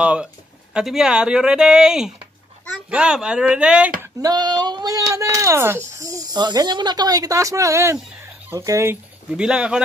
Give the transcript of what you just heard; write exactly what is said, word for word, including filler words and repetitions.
Oh, Ate Bia, are you ready? Gab, are you ready? No, mamaya na. Oh, ganyan mo na kamay, kitaas mo na. Ayan. Okay, bibilang ako.